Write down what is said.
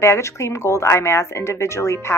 Baggage Claim Gold Eye Mask individually packed.